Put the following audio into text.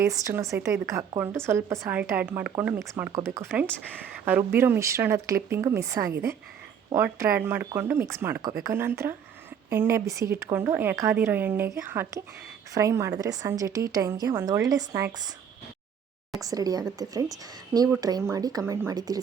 ಪೇಸ್ಟನ್ನು ಸಹಿತ ಇದಕ್ಕೆ ಹಾಕ್ಕೊಂಡು ಸ್ವಲ್ಪ ಸಾಲ್ಟ್ ಆ್ಯಡ್ ಮಾಡಿಕೊಂಡು ಮಿಕ್ಸ್ ಮಾಡ್ಕೋಬೇಕು ಫ್ರೆಂಡ್ಸ್. ರುಬ್ಬಿರೋ ಮಿಶ್ರಣದ ಕ್ಲಿಪ್ಪಿಂಗು ಮಿಸ್ ಆಗಿದೆ. ವಾಟ್ರ್ ಆ್ಯಡ್ ಮಾಡಿಕೊಂಡು ಮಿಕ್ಸ್ ಮಾಡ್ಕೋಬೇಕು. ನಂತರ ಎಣ್ಣೆ ಬಿಸಿಗಿಟ್ಕೊಂಡು ಕಾದಿರೋ ಎಣ್ಣೆಗೆ ಹಾಕಿ ಫ್ರೈ ಮಾಡಿದ್ರೆ ಸಂಜೆ ಟೀ ಟೈಮ್ಗೆ ಒಂದು ಒಳ್ಳೆ ಸ್ನ್ಯಾಕ್ಸ್ ರೆಡಿ ಆಗುತ್ತೆ ಫ್ರೆಂಡ್ಸ್. ನೀವು ಟ್ರೈ ಮಾಡಿ ಕಮೆಂಟ್ ಮಾಡಿ ತಿಳಿಸಿ.